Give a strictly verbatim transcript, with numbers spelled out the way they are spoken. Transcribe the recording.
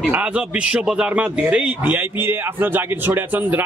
आज विश्व बजारमा धेरै भिआइपीले आफ्नो जागिर छोडेका छन्।